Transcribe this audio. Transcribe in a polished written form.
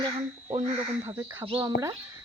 এখন অন্যরকমভাবে খাবো আমরা।